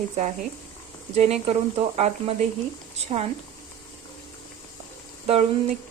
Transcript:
आहे, जेणेकरून तो आतमध्येही छान तळून.